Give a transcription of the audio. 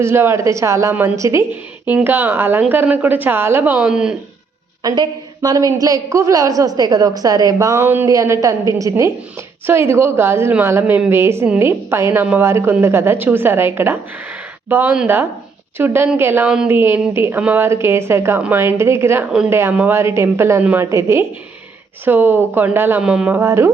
పూజలో వాడితే చాలా మంచిది. ఇంకా అలంకరణ కూడా చాలా బాగుంది. అంటే మనం ఇంట్లో ఎక్కువ ఫ్లవర్స్ వస్తాయి కదా ఒకసారి, బాగుంది అన్నట్టు అనిపించింది. సో ఇదిగో గాజుల మాల మేము వేసింది, పైన అమ్మవారికి ఉంది కదా, చూసారా ఇక్కడ బాగుందా చూడ్డానికి ఎలా ఉంది ఏంటి అమ్మవారికి వేసాక. మా ఇంటి దగ్గర ఉండే అమ్మవారి టెంపుల్ అన్నమాట ఇది. సో కొండాలమ్మ అమ్మవారు.